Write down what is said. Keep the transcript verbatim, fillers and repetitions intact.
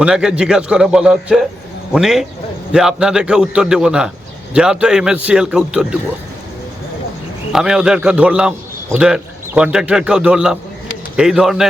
ওনাকে জিজ্ঞাসা করে বলা হচ্ছে, উনি যে আপনাদেরকে উত্তর দেব না, যা তো এমএসসিএলকে উত্তর দেব। আমি ওদেরকে ধরলাম, ওদের কন্ট্রাক্টরকেও ধরলাম। এই ধরনের।